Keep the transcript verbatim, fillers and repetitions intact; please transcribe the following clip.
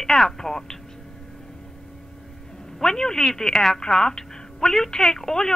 Airport. When you leave the aircraft, will you take all your